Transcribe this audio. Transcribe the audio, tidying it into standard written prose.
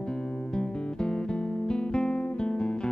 (no speech)